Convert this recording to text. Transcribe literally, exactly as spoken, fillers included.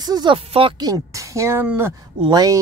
This is a fucking ten lane.